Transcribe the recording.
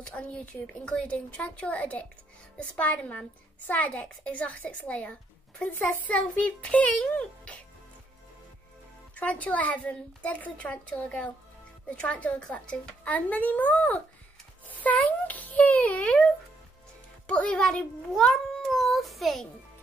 On YouTube, including Tarantula Addict, The Spider-Man, Sidex, Exotic Slayer, Princess Sophie Pink, Tarantula Heaven, Deadly Tarantula Girl, The Tarantula Collective, and many more. Thank you! But we've added one more thing.